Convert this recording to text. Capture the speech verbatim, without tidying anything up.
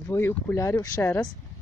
Двоє окулярів ще раз.